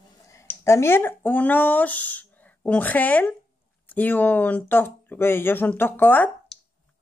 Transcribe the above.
También un gel y un top, yo es un top coat.